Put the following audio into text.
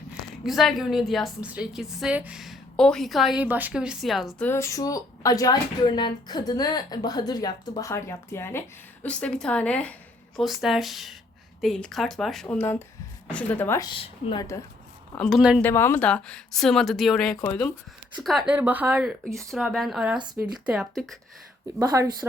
Güzel görünüyor diye astım Stray Kids'i. O hikayeyi başka birisi yazdı. Şu acayip görünen kadını Bahadır yaptı. Bahar yaptı yani. Üstte bir tane poster değil, kart var. Ondan şurada da var. Bunlar da. Bunların devamı da sığmadı diye oraya koydum. Şu kartları Bahar, Yusra, ben, Aras birlikte yaptık. Bahar, Yusra.